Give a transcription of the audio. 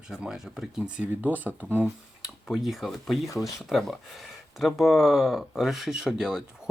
Вже майже при кінці відоса, тому поїхали. Поїхали, що треба? Треба решить, що делать.